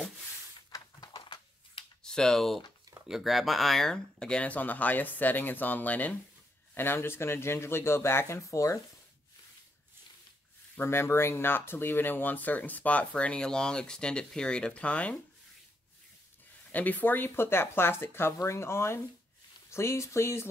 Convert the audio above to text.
So you grab my iron. Again, it's on the highest setting. It's on linen. And I'm just going to gingerly go back and forth, remembering not to leave it in one certain spot for any long extended period of time. And before you put that plastic covering on, please, please